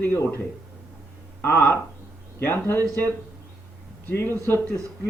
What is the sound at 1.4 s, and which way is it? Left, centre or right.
A man's voice, left.